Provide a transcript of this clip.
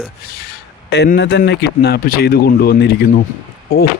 എന്നെ തന്നെ കിഡ്നാപ്പ് ചെയ്ത് കൊണ്ടുവന്നിരിക്കുന്നു. ഓ.